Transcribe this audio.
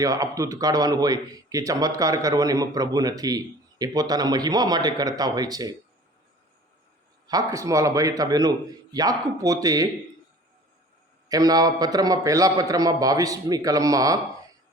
આપતું કાઢવાનું હોય કે ચમત્કાર કરવાનો, એમાં પ્રભુ નથી. એ પોતાના મહિમા માટે કરતા હોય છે. હા, ખ્રિસ્તમાં ભાઈ તથા બહેનો, યાકૂબ પોતે એમના પત્રમાં, પહેલા પત્રમાં 22મી કલમમાં.